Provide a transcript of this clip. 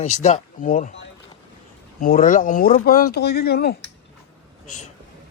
Isda, mura. Mura lang. Mura pa ito kay Junior, no?